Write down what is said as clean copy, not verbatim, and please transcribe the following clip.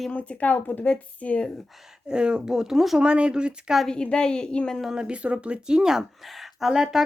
Йому цікаво подивитися, бо тому що в мене є дуже цікаві ідеї іменно на бісероплетіння, але так.